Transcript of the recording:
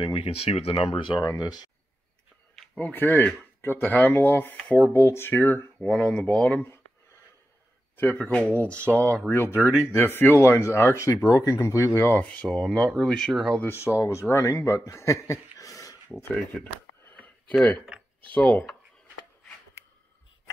We can see what the numbers are on this. Okay, got the handle off, 4 bolts here, one on the bottom. Typical old saw, real dirty. The fuel line's actually broken completely off, so I'm not really sure how this saw was running, but we'll take it. Okay, so